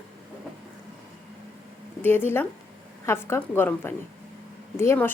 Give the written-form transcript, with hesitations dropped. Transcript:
দিয়ে দিলাম half cup গরম পানি দিয়ে।